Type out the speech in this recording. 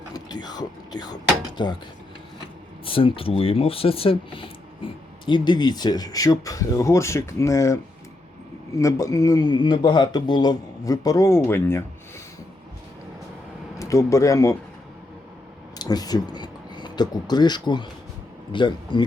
Тихо, тихо. Так. Центруємо все це. І дивіться, щоб горщик не багато було випаровування, то беремо ось цю таку кришку для.